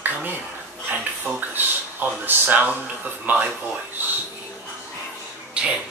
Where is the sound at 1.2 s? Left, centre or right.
Right.